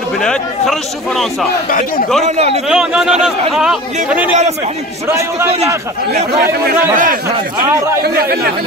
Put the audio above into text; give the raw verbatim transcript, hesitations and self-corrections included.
البلاد، خرجتوا فرنسا. درك non non non non، خليني نكمل. راي وراي آخر، راي وراي آخر، راي وراي.